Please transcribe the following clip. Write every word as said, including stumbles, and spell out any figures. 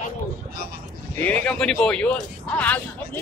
Diri ka mo ni Boyos.